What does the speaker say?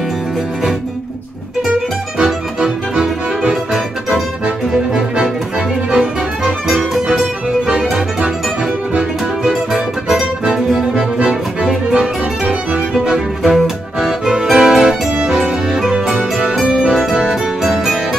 (no speech)